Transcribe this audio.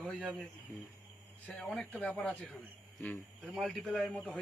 হয়ে যাবে, সে অনেকটা ব্যাপার আছে এখানে, মাল্টিপ্লায়ের মতো হয়ে।